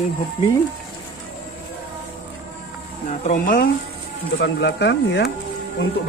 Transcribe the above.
Hopmi. Nah, tromel depan belakang ya. Untuk